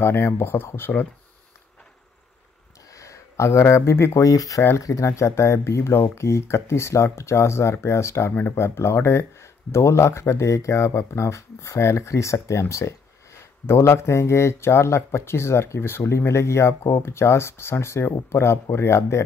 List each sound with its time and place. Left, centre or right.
0.0 s speech: left
2.9 s a sound: left
4.2 s speech: left